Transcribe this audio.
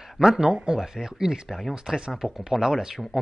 Maintenant, on va faire une expérience très simple pour comprendre la relation.